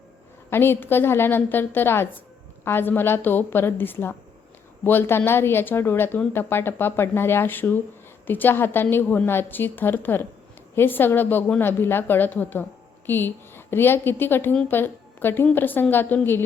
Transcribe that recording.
आणि इतकं झाल्यानंतर तर आज आज मला तो परत दिसला. बोलताना रियाच्या डोळ्यातून टपाटपा पडणारे अश्रू, तिच्या हातांनी होणारची थरथर, हे सगळं बघून अभिला कळत होतं की रिया किती कठीण कठीण प्रसंगातून गेली.